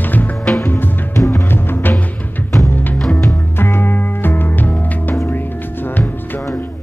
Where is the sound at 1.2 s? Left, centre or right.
Left.